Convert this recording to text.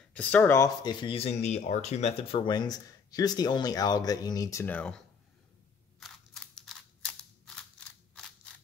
To start off, if you're using the R2 method for wings, here's the only alg that you need to know.